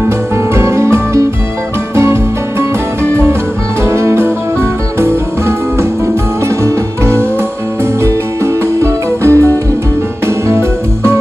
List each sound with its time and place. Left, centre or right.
0.6 s music: right
3.9 s music: right
6.6 s music: right
9.3 s music: left